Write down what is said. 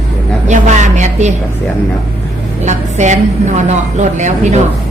อย่าว่าแม่ติ หลักแสนเนาะ หลักแสนเนาะๆ ลดแล้วพี่น้อง